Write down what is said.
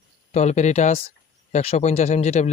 টলপেরিটাস 150 mg।